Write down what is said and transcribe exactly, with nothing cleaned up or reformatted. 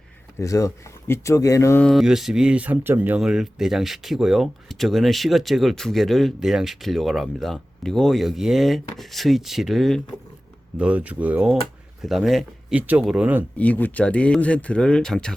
그래서 이쪽에는 USB 삼 점 영을 내장시키고요. 이쪽에는 시거잭을 두 개를 내장시키려고 합니다. 그리고 여기에 스위치를 넣어주고요. 그 다음에 이쪽으로는 이 구짜리 콘센트를 장착.